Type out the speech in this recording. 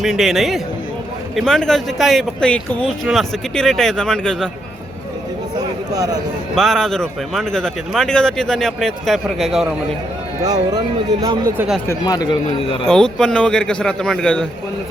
मेंढी आहे नाही हे मांडगावचं काय आहे? फक्त एक उचलून असतं. किती रेट आहे याचा मांडगावचा? 12,000 रुपये. मांडगा जातीचं, मांडगा जातीचं आणि आपल्या यात काय फरक आहे गावरामध्ये? गावरान म्हणजे लांबलचक असतात माडगळ म्हणजे जरा. उत्पन्न वगैरे कसं राहतं मांडगाचं? पण.